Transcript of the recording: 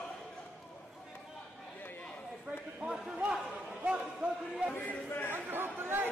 Break the posture, lock! Lock, go to the edge. Underhook the leg.